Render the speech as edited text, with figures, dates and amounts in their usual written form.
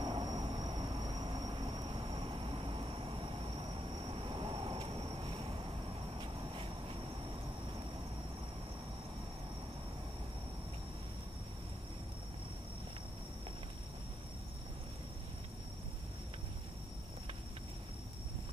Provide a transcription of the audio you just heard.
(no speech)